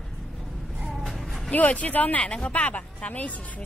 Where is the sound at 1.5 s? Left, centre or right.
Left.